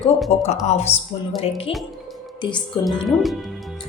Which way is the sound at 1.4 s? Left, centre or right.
Left.